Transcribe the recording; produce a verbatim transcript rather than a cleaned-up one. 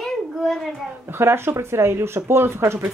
Городом. Хорошо протирай, Илюша, полностью хорошо протирай.